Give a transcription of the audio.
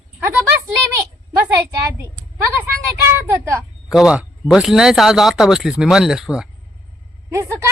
आता बसले मी बसायच्या आधी. मग सांगाय काय होत होतं? कवा बसली नाहीच आज, आता बसलीस मी म्हणल्यास पुन्हा. नुसतं.